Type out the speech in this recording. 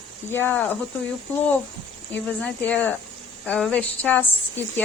Я готую плов, і ви знаєте, я весь час, скільки